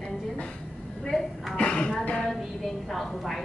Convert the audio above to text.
Engine with another leading cloud provider.